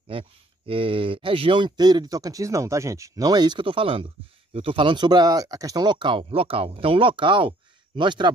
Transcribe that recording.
Né? Região inteira de Tocantins não, tá, gente? Não é isso que eu tô falando. Eu tô falando sobre a questão local. Então, local, nós trabalhamos.